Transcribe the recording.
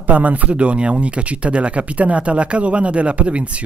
A Manfredonia, unica città della Capitanata, la carovana della prevenzione.